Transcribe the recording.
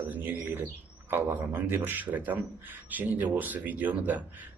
Дүниеге келеді. Аллаға мың де бір шүкір айтамын. Және де осы видеоны да.